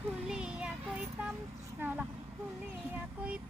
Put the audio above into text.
খুলিয়া কইতাম, না, ওলা খুলিয়া কইতাম।